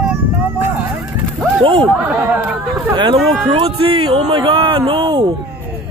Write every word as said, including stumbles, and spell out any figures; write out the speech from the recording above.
Oh! Animal cruelty! Oh my god, no!